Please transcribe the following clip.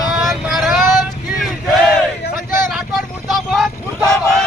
महाराज की जय. संजय राठोड मुर्दाबाद, मुर्दाबाद.